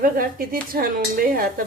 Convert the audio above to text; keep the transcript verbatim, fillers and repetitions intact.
बघा किती छान ओंबे आता.